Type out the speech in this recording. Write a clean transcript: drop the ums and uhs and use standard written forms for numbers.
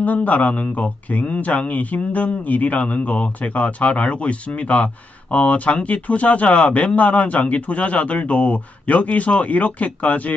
찾는다라는 거 굉장히 힘든 일이라는 거 제가 잘 알고 있습니다. 장기 투자자, 웬만한 장기 투자자들도 여기서 이렇게까지